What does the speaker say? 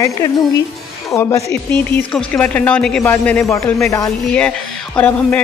Add कर दूँगी और बस इतनी थी इसको। उसके बाद ठंडा होने के बाद मैंने बॉटल में डाल ली है और अब हम।